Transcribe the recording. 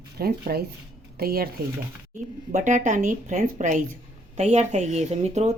French fries તૈયાર થઈ જાય. બટાટાની ફ્રેન્ચ ફ્રાઈઝ તૈયાર થઈ ગઈ છે મિત્રો.